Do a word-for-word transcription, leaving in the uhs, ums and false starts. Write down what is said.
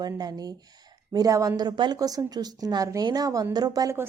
అని. మీరు ఆ వంద రూపాయల కోసం చూస్తున్నారు, నేను ఆ వంద రూపాయల కోసం.